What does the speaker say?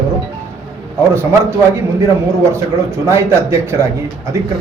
ಅವರು ಸಮರ್ಥವಾಗಿ ಮುಂದಿನ 3 ವರ್ಷಗಳು ಚುನಾಯಿತ ಅಧ್ಯಕ್ಷರಾಗಿ ಅಧಿಕೃತ.